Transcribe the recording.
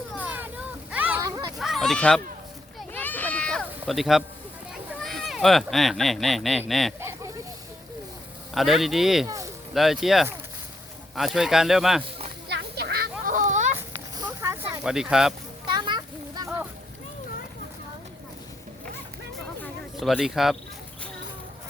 สวัสดีครับ สวัสดีครับ เออแน่แน่แน่แน่แน่ เอาเดินดีๆเดินเจีย เอาช่วยกันเร็วมา หลังจะหักโอ้โห สวัสดีครับ ตามมา สวัสดีครับ